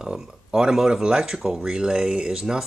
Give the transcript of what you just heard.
Automotive electrical relay is nothing.